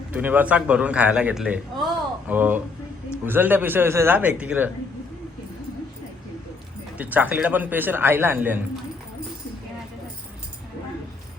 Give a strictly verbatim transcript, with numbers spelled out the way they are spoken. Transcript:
तुम्ही बसाक भरून खायला घेतले. हो. हो, उचल त्या पिशव्या विषय जा बेग तिकडं. ती चॉकलेट पण स्पेशल आईला आणले.